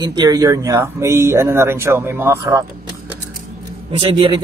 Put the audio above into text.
Interior niya, may ano na rin siya, may mga crack. Minsan hindi rin.